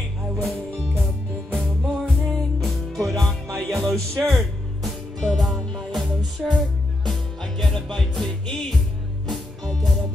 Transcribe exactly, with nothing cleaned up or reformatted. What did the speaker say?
I wake up in the morning, Put on my yellow shirt. Put on my yellow shirt. I get a bite to eat. I get a